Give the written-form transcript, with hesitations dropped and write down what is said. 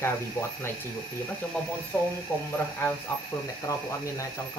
ការវិវត្តផ្នែកជីវភាព។ អញ្ចឹងបងប្អូនសូមកុំរើសអើងស្អប់ខ្ពើមអ្នកក្រ ព្រោះអត់មានណាចង់